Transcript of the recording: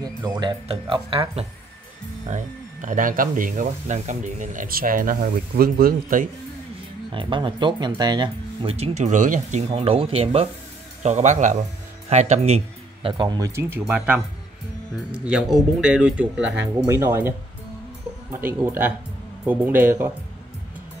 Độ đẹp từ ốc ác này. Đấy, tại đang cắm điện các bác, đang cắm điện nên em xe nó hơi bị vướng vướng một tí. Đấy, bác là chốt nhanh tay nha, 19,5 triệu nha, chuyện không đủ thì em bớt cho các bác là 200.000, là còn 19 triệu 300. Dòng U4D đuôi chuột là hàng của Mỹ Nòi nha, Made in USA, U4D các bác.